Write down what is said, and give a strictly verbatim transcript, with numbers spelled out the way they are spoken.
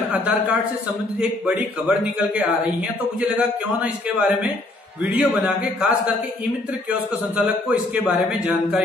आधार card से संबंधित एक बड़ी खबर निकल के आ रही है, तो मुझे लगा क्यों ना इसके बारे में वीडियो बना के खास करके ई मित्र कियोस्क संचालक को इसके बारे में जानकारी।